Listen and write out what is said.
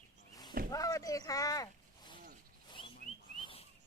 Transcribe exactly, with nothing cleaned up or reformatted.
พ่อสวัสดีค่ะ